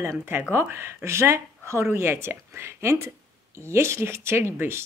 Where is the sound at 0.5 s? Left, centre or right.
Right.